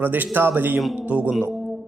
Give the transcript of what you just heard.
പ്രതിഷ്ഠാബലിയും തൂകുന്നു.